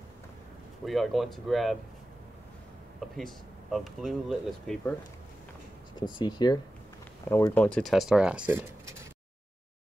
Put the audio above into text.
We are going to grab a piece of blue litmus paper, as you can see here, and we're going to test our acid.